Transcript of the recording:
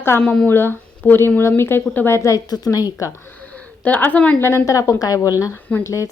कामामुळं, पोरीमुळं मी काही कुठं बाहेर जायचंच नाही का? तर असं म्हटल्यानंतर आपण काय बोलणार? म्हटले.